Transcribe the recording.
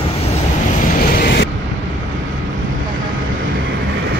(no speech)